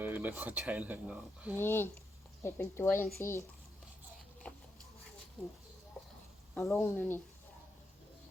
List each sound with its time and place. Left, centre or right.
0.0 s speech: centre
1.5 s speech: centre
6.5 s speech: centre